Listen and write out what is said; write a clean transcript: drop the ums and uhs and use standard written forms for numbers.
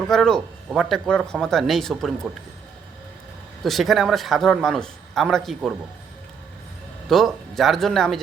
সরকারেরও ওভারটেক করার ক্ষমতা নেই সুপ্রিম কোর্টকে। তো সেখানে আমরা সাধারণ মানুষ, আমরা কি করব? তো যার জন্য আমি।